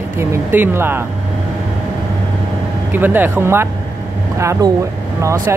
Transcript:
Thì mình tin là cái vấn đề không mát AHU ấy, nó sẽ